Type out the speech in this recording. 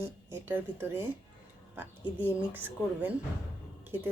এটার ভিতরে দিয়ে মিক্স করবেন, খেতে।